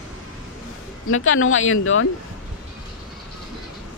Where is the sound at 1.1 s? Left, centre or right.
Left.